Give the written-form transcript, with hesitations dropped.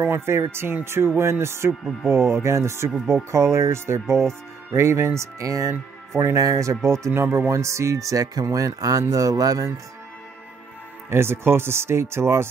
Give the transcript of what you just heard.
One favorite team to win the Super Bowl. Again, the Super Bowl colors, they're both Ravens and 49ers are both the number one seeds that can win on the 11th. It is the closest state to Las